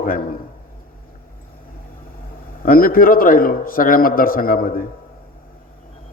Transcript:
आहे म्हणून. आणि मी फिरत राहिलो सगळ्या मतदारसंघामध्ये.